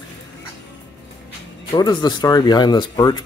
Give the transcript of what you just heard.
So what is the story behind this birch